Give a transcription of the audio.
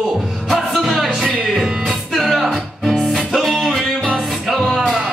А значит, здравствуй, Москва!